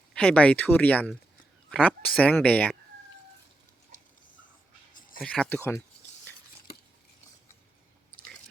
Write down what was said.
ให้ใบทุเรียน รับแสงแดด นะครับทุกคน